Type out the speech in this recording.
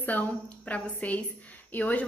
Para vocês. E hoje